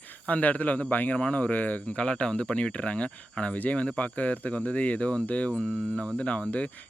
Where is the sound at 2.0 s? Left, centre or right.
Centre.